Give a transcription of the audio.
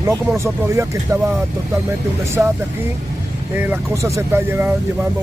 No como los otros días que estaba totalmente un desastre aquí. Las cosas se están llevando.